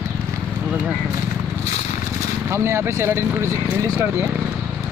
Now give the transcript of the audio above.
हमने यहाँ पे सेलाडिन को रिलीज़ कर दिया।